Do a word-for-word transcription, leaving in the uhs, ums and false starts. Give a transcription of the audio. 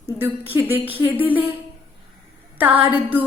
দুঃখী দেখিয়ে দিলে তার।